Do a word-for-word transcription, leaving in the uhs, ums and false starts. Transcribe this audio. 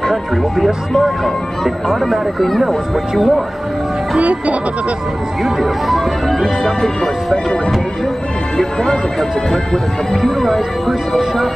Country will be a smart home that automatically knows what you want. Almost as soon as you do. Need something for a special occasion? Your closet comes equipped with a computerized personal shopper.